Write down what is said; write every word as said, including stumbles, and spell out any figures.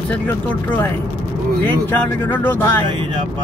جو پوٽو آهي، زين شاهه جو ننڍو ڀاءُ آهي.